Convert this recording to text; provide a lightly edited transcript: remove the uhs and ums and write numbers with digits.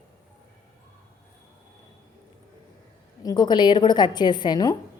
ఇంకొక లేయర్ కూడా కట్ చేసాను.